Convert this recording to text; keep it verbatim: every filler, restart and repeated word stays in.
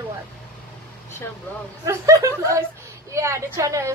What? Shell Vlogs. Vlogs. Yeah, the channel.